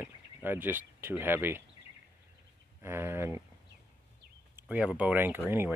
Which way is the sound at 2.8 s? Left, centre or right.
Centre.